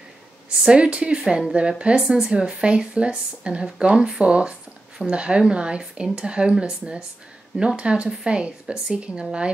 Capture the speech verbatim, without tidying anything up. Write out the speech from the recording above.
So too, friend, there are persons who are faithless and have gone forth from the home life into homelessness, not out of faith, but seeking a livelihood.